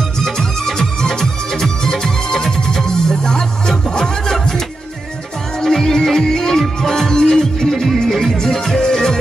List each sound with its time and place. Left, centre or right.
0.2 s music: centre
5.6 s music: centre
7.6 s music: centre